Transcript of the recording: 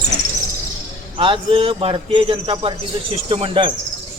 आज भारतीय जनता पार्टीचं शिष्टमंडळ.